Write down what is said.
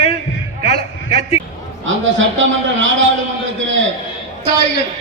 கட்சி அந்த சட்டமன்ற நாடாளுமன்றத்திலே விவசாயிகள்.